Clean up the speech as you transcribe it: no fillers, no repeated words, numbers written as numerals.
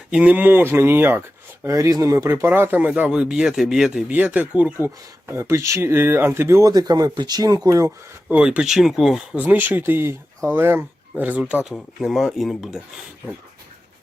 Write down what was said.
І не можна ніяк різними препаратами, да, ви б'єте, б'єте, б'єте курку антибіотиками, печінкою, ой, печінку знищуєте їй, але результату нема і не буде.